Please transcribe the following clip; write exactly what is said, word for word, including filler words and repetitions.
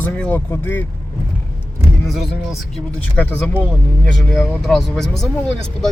Зрозуміло куди і не зрозуміло, скільки буду чекати замовлення, ніж я одразу візьму замовлення з.